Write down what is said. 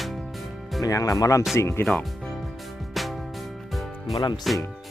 ไม่หยังล่ะหมอลำสิ่งพี่น้อง หมอลำสิ่ง